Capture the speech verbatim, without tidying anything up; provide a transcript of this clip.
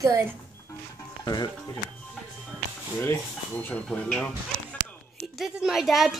Good. All right, okay. You ready? I'm trying to play it now. This is my dad.